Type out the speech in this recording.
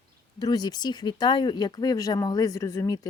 Друзі, всіх вітаю! Як ви вже могли зрозуміти.